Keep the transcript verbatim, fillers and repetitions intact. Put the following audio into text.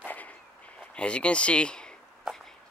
As you can see,